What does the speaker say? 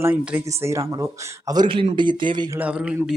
இன்றைக்கு செய்கிறாங்களோ அவர்களினுடைய தேவைகளை, அவர்களினுடைய.